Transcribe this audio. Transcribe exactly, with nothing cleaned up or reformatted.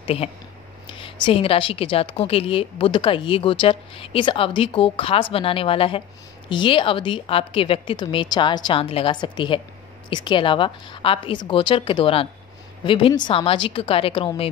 हैं। सिंह राशि के जातकों के लिए बुध का ये गोचर इस अवधि को खास बनाने वाला है। ये अवधि आपके व्यक्तित्व में चार चांद लगा सकती है। इसके अलावा आप इस गोचर के दौरान विभिन्न सामाजिक कार्यक्रमों में।